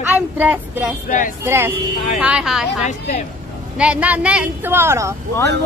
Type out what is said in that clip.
I'm dress, dress, dress, dress. Hi, hi, hi. Next time. 네, tomorrow.